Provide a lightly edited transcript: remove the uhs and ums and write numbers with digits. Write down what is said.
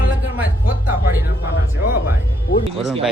લગ્નમાં જ ખોદતા પાડી નાખવાના છે ઓ ભાઈ. વરુણભાઈ.